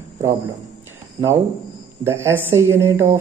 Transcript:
problem. Now the SI unit of